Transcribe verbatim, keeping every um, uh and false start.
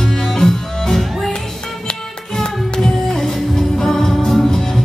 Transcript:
Oui, j'aime bien comme le vent.